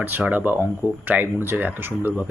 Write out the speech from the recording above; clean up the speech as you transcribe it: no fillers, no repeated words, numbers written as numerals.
ছাড়া বা অঙ্ক টাইম অনুযায়ী এত সুন্দরভাবে।